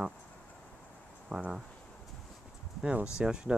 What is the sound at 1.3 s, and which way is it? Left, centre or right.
Speech, right.